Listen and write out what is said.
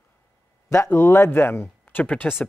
that led them to participate.